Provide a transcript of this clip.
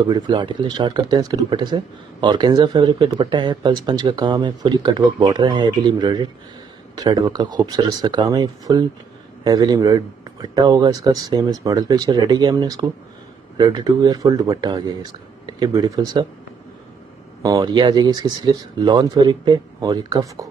Beautiful article start करते हैं इसके दुपट्टे से। ऑर्गेन्जा फैब्रिक पे दुपट्टा है, पल्स पंच का काम है, fully cutwork border है, heavily embroidered thread work का खूबसूरत सा काम है, full heavily embroidered दुपट्टा होगा इसका। सेम इस model picture ready किया हमने इसको, ready to wear full दुपट्टा आ गया है इसका, ठीक है, ब्यूटीफुल सा। और ये आ जाएगी इसकी sleeves lawn fabric पे और ये कफ।